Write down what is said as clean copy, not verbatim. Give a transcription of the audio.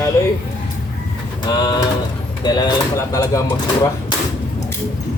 Aloy. Kailangan lang pala talaga magpura.